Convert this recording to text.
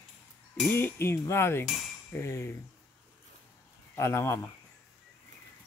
Y invaden a la mama.